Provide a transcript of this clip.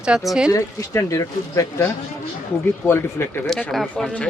চাচ্ছেন। স্ট্যান্ডার্ড টুট ব্যাগটা খুবই কোয়ালিটিফুল একটা ব্যাগ। এটা কাপড়ের।